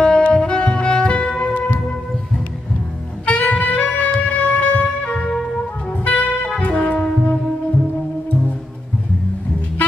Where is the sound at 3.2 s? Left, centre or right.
Left.